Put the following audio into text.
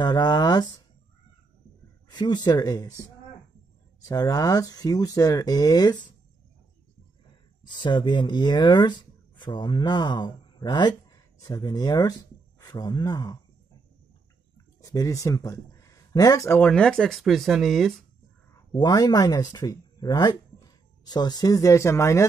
Sarah's future age. Sarah's future is 7 years from now, right? 7 years from now. It's very simple. Next, our next expression is y minus 3, right? So since there is a minus